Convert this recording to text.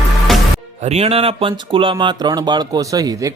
હરિયાણાના પંચકુલામાં ત્રણ બાળકો સહિત.